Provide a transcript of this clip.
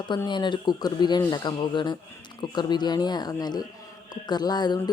അപ്പം ഞാനൊരു കുക്കർ ബിരിയാണി ഉണ്ടാക്കാൻ പോവുകയാണ്. കുക്കർ ബിരിയാണി പറഞ്ഞാൽ കുക്കറിലായതുകൊണ്ട്.